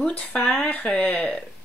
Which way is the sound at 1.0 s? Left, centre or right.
Left.